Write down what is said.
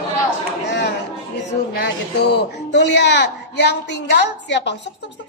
Nah, di zoom, nah gitu. Tuh lihat, yang tinggal siapa? Stop, stop, stop.